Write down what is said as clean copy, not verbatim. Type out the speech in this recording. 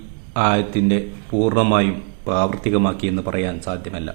ആയത്തിന്റെ പൂർണ്ണമായും പ്രാവർത്തികമാക്കിയെന്ന് പറയാൻ സാധ്യമല്ല.